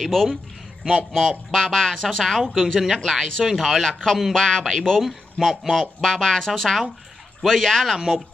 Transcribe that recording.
4 113366. Cường xin nhắc lại số điện thoại là 0374 113366 với giá là 1.